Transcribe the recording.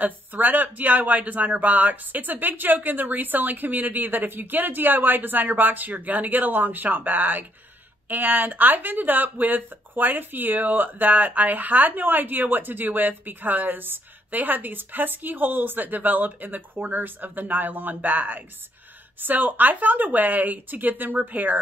A ThredUp DIY designer box. It's a big joke in the reselling community that if you get a DIY designer box, you're gonna get a Longchamp bag. And I've ended up with quite a few that I had no idea what to do with because they had these pesky holes that develop in the corners of the nylon bags. So I found a way to get them repaired.